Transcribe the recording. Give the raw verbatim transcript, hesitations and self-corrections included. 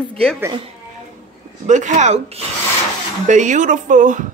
Thanksgiving. Look how beautiful.